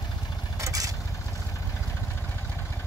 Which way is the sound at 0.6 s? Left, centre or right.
Right.